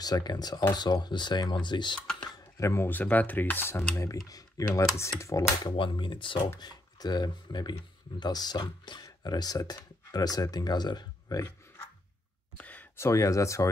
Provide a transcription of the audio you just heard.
Seconds. Also the same on this. Remove the batteries and maybe even let it sit for like a 1 minute, so it maybe does some resetting other way. So yeah, that's how.